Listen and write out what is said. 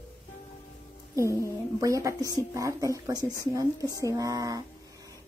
Voy a participar de la exposición que se va